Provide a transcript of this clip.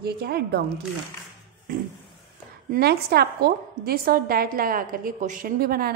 ये क्या है? डोंकी है। नेक्स्ट आपको दिस और दैट लगा करके क्वेश्चन भी बनाना।